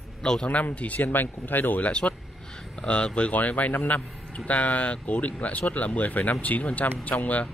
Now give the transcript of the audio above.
Đầu tháng 5 thì CNBank cũng thay đổi lãi suất với gói vay 5 năm, chúng ta cố định lãi suất là 10,59% trong.